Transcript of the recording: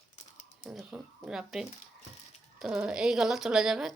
দেখুন গ্রাফটিং, তো এই গলা চলে যাবে।